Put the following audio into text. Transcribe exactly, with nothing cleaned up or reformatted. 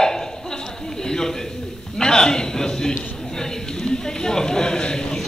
Merci. Merci.